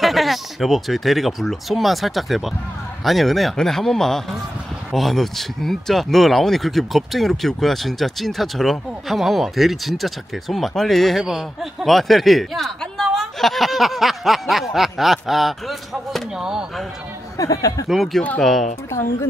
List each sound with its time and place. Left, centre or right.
0.0 s speech: centre
17.4 s speech: left
17.8 s speech: centre
18.9 s speech: left